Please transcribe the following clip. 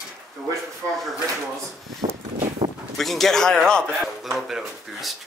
The witch performed her rituals. We can get higher up. A little bit of a boost.